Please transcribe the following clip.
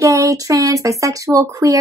Gay, trans, bisexual, queer.